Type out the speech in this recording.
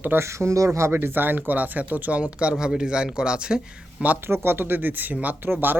কতটা সুন্দরভাবে ডিজাইন করা আছে, এত চমৎকারভাবে ডিজাইন করা আছে। মাত্র কত দিয়ে দিচ্ছি? মাত্র 12।